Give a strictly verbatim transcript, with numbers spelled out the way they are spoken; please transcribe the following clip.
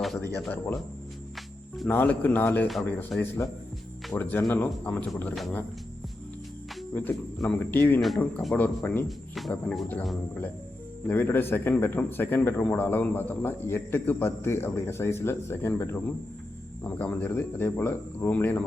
வசதிக்கு ஏற்றாற் போல் நாலுக்கு நாலு அப்படிங்கிற சைஸில் ஒரு ஜன்னலும் அமைச்சு கொடுத்துருக்காங்க. வித்து நமக்கு டிவி யூனிட்டும் கபோர்டு ஒர்க் பண்ணி சூப்பராக பண்ணி கொடுத்துருக்காங்க நண்பர்களே. இந்த வீட்டோடைய second bedroom. Second பெட்ரூமோட அளவுன்னு பார்த்தோம்னா எட்டுக்கு பத்து அப்படிங்கிற சைஸில் செகண்ட் பெட்ரூமும் நமக்கு அமைஞ்சிருது. அதே போல் ரூம்லேயே நமக்கு.